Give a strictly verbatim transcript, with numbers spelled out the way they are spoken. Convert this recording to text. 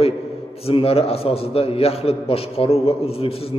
Tizimlari asosida yaxlit boshqaruv va uzluksiz.